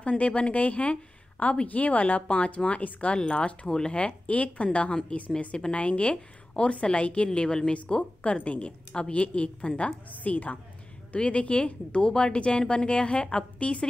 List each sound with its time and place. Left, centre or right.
0.0 s speech: left
7.2 s a woman's voice: centre